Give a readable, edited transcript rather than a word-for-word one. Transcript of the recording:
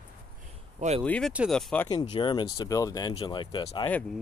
Boy, leave it to the fucking Germans to build an engine like this. I have